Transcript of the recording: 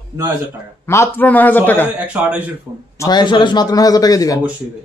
9,000 টাকা। মাত্র 9,000 টাকা। 128-এর ফোন। 6 128 মাত্র 9,000 টাকা দিবেন? অবশ্যই ভাই।